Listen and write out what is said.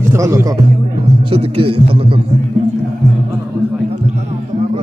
خلك شد كي خلك.